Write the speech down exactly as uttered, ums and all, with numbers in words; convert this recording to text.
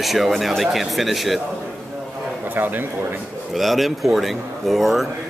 Show, and now they can't finish it Without importing. Without importing, or